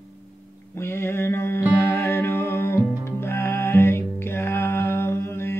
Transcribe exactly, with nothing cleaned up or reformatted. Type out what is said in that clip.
When I light up like